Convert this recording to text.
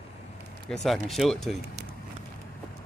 Guess I can show it to you.